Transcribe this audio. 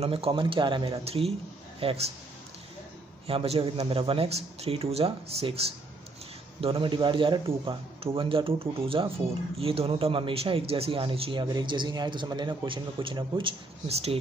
में कॉमन क्या आ रहा है मेरा 3x, यहाँ बचेगा कितना मेरा 1x, 3 2 ज़ा 6, दोनों में डिवाइड जा रहा है 2 का, 2 1 ज़ा 2, 2 2 ज़ा 4। ये दोनों टर्म हमेशा एक जैसी आनी चाहिए, अगर एक जैसी नहीं आए तो समझ लेना क्वेश्चन में कुछ ना कुछ मिस्टेक।